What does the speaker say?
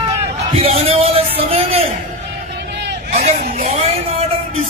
फिर आने वाले समय में अगर law and order.